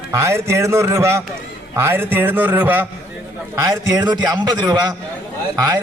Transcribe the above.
1700 രൂപ, 1700 രൂപ, 1750 രൂപ.